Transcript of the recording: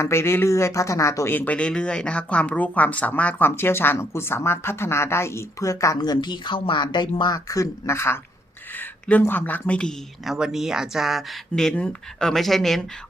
ไปเรื่อยๆ พัฒนาตัวเองไปเรื่อยๆนะคะ ความรู้ความสามารถความเชี่ยวชาญของคุณสามารถพัฒนาได้อีกเพื่อการเงินที่เข้ามาได้มากขึ้นนะคะ เรื่องความรักไม่ดีนะวันนี้อาจจะเน้นไม่ใช่เน้น